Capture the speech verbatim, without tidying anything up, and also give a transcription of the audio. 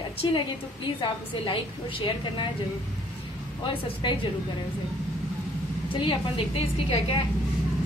अच्छी लगे तो प्लीज़ आप उसे लाइक और शेयर करना है ज़रूर और सब्सक्राइब जरूर करें उसे। चलिए अपन देखते हैं इसके क्या क्या।